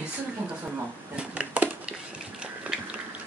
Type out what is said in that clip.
すぐ喧嘩すんの。